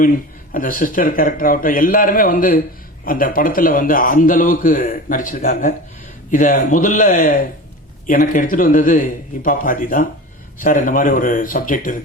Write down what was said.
அந்த sister character ஆகட்டும், எல்லாருமே வந்து அந்த படத்தில் வந்து அந்த அளவுக்கு நடிச்சிருக்காங்க. இதை முதல்ல எனக்கு எடுத்துகிட்டு வந்தது ஹிப்ஹாப் ஆதி தான். சார், இந்த மாதிரி ஒரு சப்ஜெக்ட் இருக்கு.